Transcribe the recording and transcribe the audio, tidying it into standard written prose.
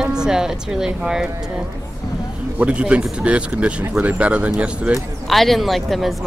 So it's really hard to. What did you think of today's conditions? Were they better than yesterday? I didn't like them as much.